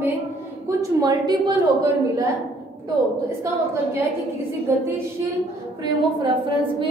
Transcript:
में कुछ मल्टीपल होकर मिला है तो इसका मतलब क्या है कि किसी गतिशील frame of reference में।